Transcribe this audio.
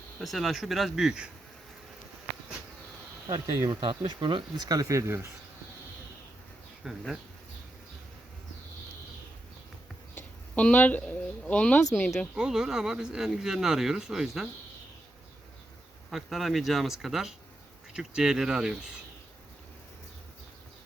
Mesela şu biraz büyük. Erken yumurta atmış. Bunu diskalifiye ediyoruz. Şöyle. Onlar olmaz mıydı? Olur ama biz en güzelini arıyoruz. O yüzden aktaramayacağımız kadar küçük C'leri arıyoruz.